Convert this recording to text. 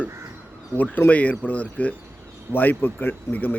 ஒற்றுமை ஏற்படுவதற்கு வாய்ப்புகள் மிக மிக.